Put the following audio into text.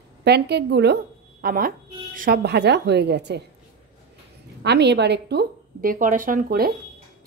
প্যানকেকগুলো আমার সব ভাজা হয়ে গেছে। আমি এবার একটু ডেকোরেশন করে।